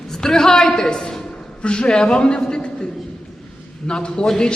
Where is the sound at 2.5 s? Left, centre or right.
Left.